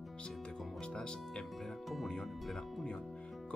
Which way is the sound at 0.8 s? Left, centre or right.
Centre.